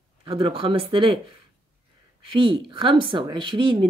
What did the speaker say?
هضرب 5000 في 25 من.